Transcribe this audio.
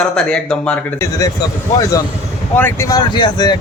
তাড়াতাড়ি একদম মার্কেটে দেখছো কয়জন, অনেকটি মানুষই আছে।